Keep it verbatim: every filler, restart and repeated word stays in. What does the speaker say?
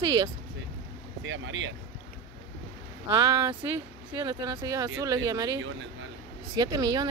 Sillas. Sí, sí, amarillas. Ah, sí, sí, donde están las sillas azules y amarillas. Millones, vale. Siete millones.